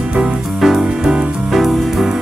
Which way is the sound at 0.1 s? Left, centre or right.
Right.